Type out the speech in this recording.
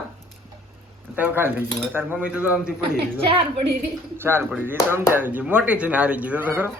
તો ખાલી થઈ ગયું. તારી મમ્મી તો આમથી પડી રહી. ચાર પડી રહી. ચાર પડી રહી તો આમથી આવી ગઈ, મોટી છે ને હારી ગઈ તો ખરો.